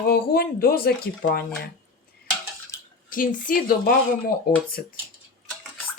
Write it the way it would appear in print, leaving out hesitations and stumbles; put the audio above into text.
Вогонь до закипання. В кінці додамо оцет.